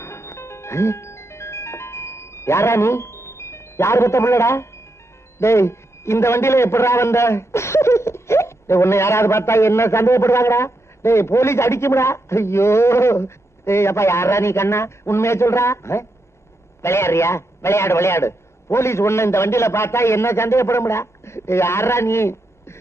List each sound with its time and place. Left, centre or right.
0.0 s music: left
5.4 s a man's voice: left